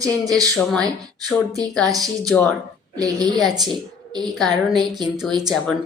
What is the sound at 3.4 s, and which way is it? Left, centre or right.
A woman's voice, centre.